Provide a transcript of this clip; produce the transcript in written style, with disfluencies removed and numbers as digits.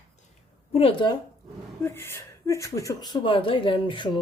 Burada 3,5 su bardağı elenmiş unum.